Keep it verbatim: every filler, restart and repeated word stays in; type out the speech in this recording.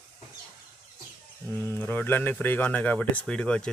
ఉమ్, రోడ్లన్నీ ఫ్రీగా ఉన్నాయి కాబట్టి స్పీడ్గా వచ్చేసి.